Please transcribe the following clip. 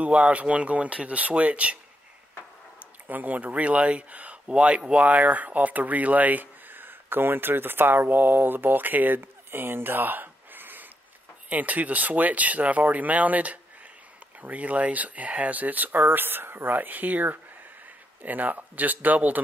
Wires, one going to the switch, one going to relay, white wire off the relay going through the firewall, the bulkhead, and into the switch that I've already mounted. Relays, it has its earth right here, and I just doubled the